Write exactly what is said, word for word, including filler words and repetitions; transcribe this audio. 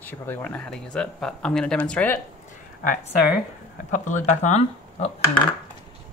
She probably won't know how to use it, but I'm gonna demonstrate it. All right, so I pop the lid back on. Oh, hang on.